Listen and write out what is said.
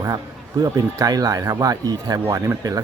ครับเพื่อเป็น guideline นะครับว่าอีแทวอนนี่มันเป็นลัก